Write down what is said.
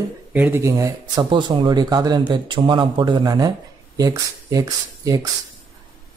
எழுதிக்கிங்க. Suppose உங்களுடைய காதலன் பேர் சும்மா நான் போட்டுக்கிறேன் நான், X X X.